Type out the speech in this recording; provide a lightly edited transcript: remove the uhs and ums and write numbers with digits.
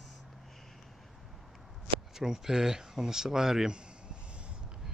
From up here on the solarium.